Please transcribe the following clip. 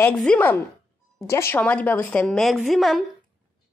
Maximum যা সমাজ ব্যবস্থায় ম্যাক্সিমাম।